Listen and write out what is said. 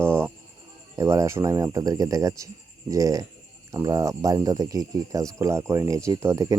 তো এবার আসুন আমি আপনাদেরকে দেখাচ্ছি যে আমরা বারান্দাতে কী কী কাজগুলা করে নিয়েছি। তো দেখেন।